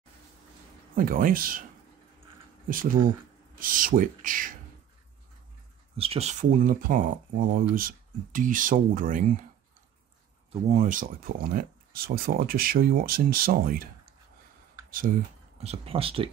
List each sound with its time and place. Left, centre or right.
0.9 s speech: right
3.5 s speech: right
5.9 s speech: right
10.5 s speech: right
14.9 s speech: right